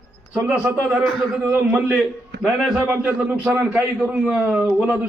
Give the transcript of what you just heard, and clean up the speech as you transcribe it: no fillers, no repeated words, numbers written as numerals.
समजा सत्ताधाऱ्यांचं तिथे जाऊन म्हणले, नाही नाही साहेब, आमच्यातलं नुकसान आणि काही करून ओला.